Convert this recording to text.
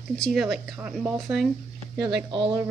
You can see that like cotton ball thing? They're like all over.